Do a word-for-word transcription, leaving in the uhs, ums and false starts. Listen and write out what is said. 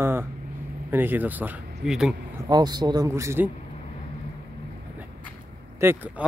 Мінекей, достар, үйдің алыстаудан көрсетейін. Тек.